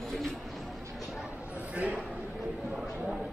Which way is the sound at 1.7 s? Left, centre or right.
Right.